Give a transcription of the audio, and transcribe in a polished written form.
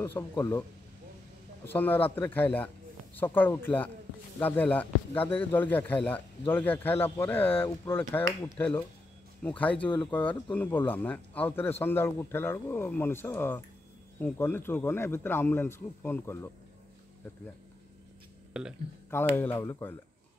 ସବୁ କଲୁ। ସନ୍ଧ୍ୟା ରାତିରେ ଖାଇଲା, ସକାଳୁ ଉଠିଲା, ଗାଧେଇଲା, ଗାଧେଇକି ଜଳଖିଆ ଖାଇଲା। ଜଳଖିଆ ଖାଇଲା ପରେ ଉପରବେଳେ ଖାଇବାକୁ ଉଠେଇଲୁ। ମୁଁ ଖାଇଛି ବୋଲି କହିବାରୁ ତୁନି ପଡ଼ିଲୁ ଆମେ। ଆଉ ଥରେ ସନ୍ଧ୍ୟାବେଳକୁ ଉଠେଇଲା ବେଳକୁ ମଣିଷ ମୁଁ କରିନି ଚୁ କରିନି। ଏ ଭିତରେ ଆମ୍ବୁଲାନ୍ସକୁ ଫୋନ୍ କଲୁ। ସେତିକି କାଳ ହେଇଗଲା ବୋଲି କହିଲେ।